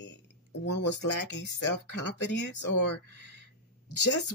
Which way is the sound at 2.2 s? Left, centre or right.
Left.